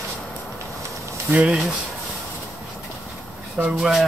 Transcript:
Here it is. So